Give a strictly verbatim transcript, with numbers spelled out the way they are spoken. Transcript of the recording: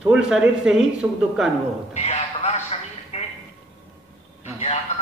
स्थूल शरीर से ही सुख दुख का अनुभव होता है। यातना शरीर के यातना।